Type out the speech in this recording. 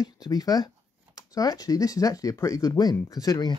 to be fair. So actually, this is actually a pretty good win, considering.